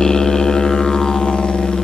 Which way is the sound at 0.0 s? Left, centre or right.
Centre.